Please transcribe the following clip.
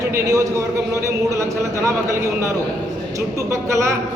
నియోజకవర్గంలోనే 3 లక్షల జనాభా కలిగి ఉన్నారు. చుట్టుపక్కల.